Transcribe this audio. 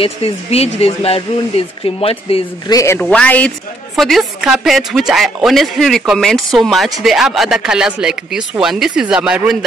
There's beige, there's maroon, there's cream white, there's gray and white. For this carpet, which I honestly recommend so much, they have other colors like this one. This is a maroon.